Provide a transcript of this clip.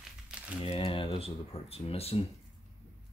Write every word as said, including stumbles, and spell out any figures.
Yeah, those are the parts I'm missing.